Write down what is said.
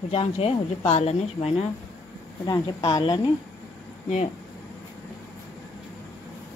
ꯈꯨꯖꯥꯡꯁꯦ ꯍꯧꯖꯤꯛ ꯄꯥꯜꯂꯅꯤ, ꯁꯨꯃꯥꯏꯅ ꯈꯨꯗꯥꯡꯁꯦ ꯄꯥꯜꯂꯅꯤ।